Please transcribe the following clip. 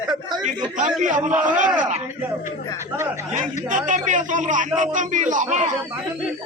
எங்க தம்பி அவன் அழகா இருக்கிறான். ஏன் இந்த தம்பிய சொல்ற, அந்த தம்பி இல்ல அவன்.